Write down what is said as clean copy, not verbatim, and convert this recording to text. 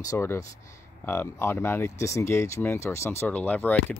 Sort of automatic disengagement or some sort of lever I could.